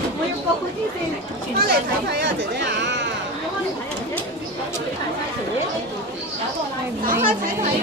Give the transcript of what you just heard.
我要過去先，翻嚟睇睇啊，姐姐啊！打開睇睇。